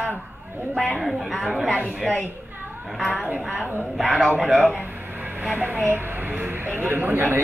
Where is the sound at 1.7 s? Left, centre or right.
Left.